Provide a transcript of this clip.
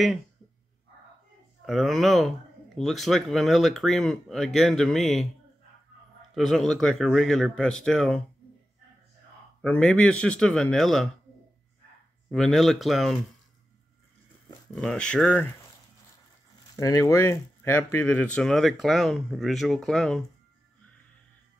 I don't know. Looks like vanilla cream again to me. Doesn't look like a regular pastel. Or maybe it's just a vanilla. Vanilla clown. Not sure. Anyway, happy that it's another clown, visual clown.